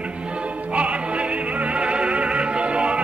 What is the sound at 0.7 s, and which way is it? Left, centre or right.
Music, right.